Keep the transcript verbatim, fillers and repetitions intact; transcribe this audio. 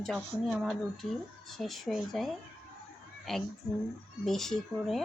যখনই আমার রুটি শেষ হয়ে যায়, একদিন বেশি করে।